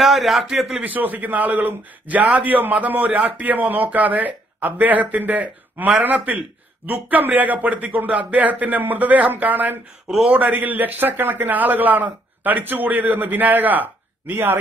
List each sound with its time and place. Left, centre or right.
0.0 s a man's voice: centre
0.7 s a man's voice: right